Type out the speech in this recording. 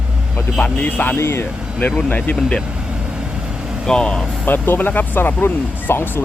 ปัจจุบันนี้ซานี่ในรุ่นไหนที่มันเด็ด ก็เปิดตัวไปแล้วครับสำหรับรุ่น